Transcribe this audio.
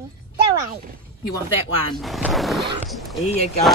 That one. You want that one? There you go.